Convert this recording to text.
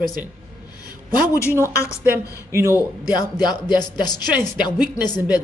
Person? Why would you not ask them, their strengths, their weakness in bed?